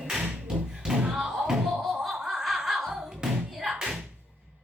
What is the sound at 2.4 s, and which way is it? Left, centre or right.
Music, centre.